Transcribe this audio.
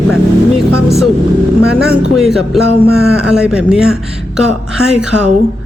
แบบมีความสุขมานั่งคุยกับเรามาอะไรแบบเนี้ยก็ให้เขา